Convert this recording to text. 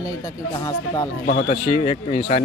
नहीं था कि कहाँ अस्पताल है। बहुत अच्छी एक इंसान।